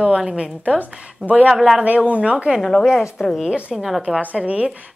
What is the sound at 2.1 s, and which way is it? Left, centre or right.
Speech, right.